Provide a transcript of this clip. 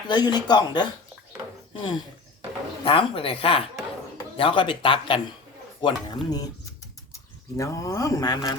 เหลืออยู่ในกล่องเด้อ น้ำไปเลยค่ะ เดี๋ยวค่อยไปตักกัน กวนน้ำนี่ พี่น้อง มา มา